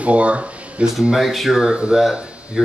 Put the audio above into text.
For is to make sure that your